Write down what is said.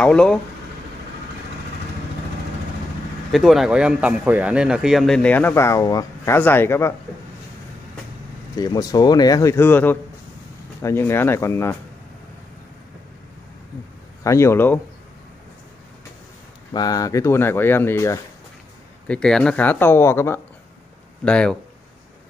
Lỗ. Cái tua này của em tầm khỏe nên là khi em lên né nó vào khá dày các bạn. Chỉ một số né hơi thưa thôi. Đây, những né này còn khá nhiều lỗ. Và cái tua này của em thì cái kén nó khá to các bạn, đều.